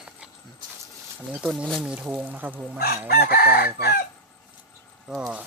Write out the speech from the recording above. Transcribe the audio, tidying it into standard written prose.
อันนี้ต้นนี้ไม่มีธงนะครับธงมาหายน่าจะกลายไปแล้ว ก็